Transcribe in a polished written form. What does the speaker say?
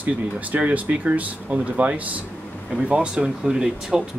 Stereo speakers on the device, and we've also included a tilt